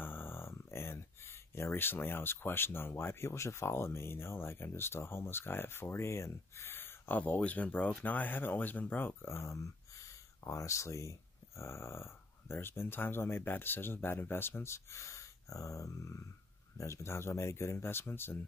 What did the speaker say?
And, you know, recently I was questioned on why people should follow me, you know, like I'm just a homeless guy at 40 and I've always been broke. No, I haven't always been broke. Honestly, there's been times when I made bad decisions, bad investments. There's been times when I made good investments, and